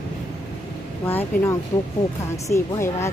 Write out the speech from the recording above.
ไว้พี่น้องตุกปลูกขางสี่บ่ให้ว่า